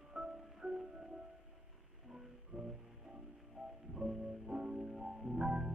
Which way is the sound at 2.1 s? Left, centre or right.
Centre.